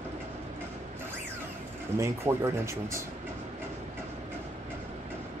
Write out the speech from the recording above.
The main courtyard entrance.